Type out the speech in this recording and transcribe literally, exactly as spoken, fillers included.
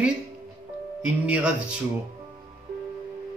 Inni ad ttuɣ.